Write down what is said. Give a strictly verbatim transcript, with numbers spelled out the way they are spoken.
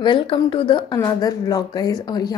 Welcome to the another vlog guys. और।